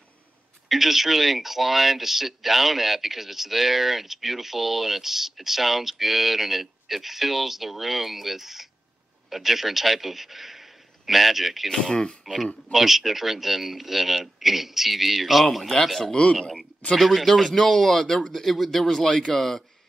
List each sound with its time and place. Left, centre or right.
0.7 s a man's voice: centre
11.9 s speech: left
12.7 s speech: centre
15.7 s speech: centre
16.9 s speech: centre
19.0 s speech: left
19.3 s speech: centre